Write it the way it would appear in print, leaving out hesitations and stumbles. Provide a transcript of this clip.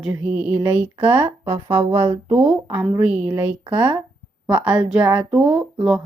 இலைக்க வஃபவல்து அம்ரி இலைக்க வ அல்ஜஅது.